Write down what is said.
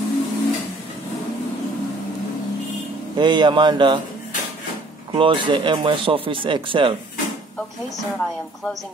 Hey Amanda, close the MS Office Excel. Okay sir, I am closing.